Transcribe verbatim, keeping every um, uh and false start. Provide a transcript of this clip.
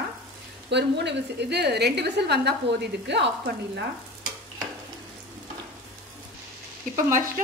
ஒரு மூணு விசில், இது ரெண்டு விசில் வந்தால் போதும். இதுக்கு ஆஃப் பண்ணிடலாம். இப்போ மஷ்ரூம்.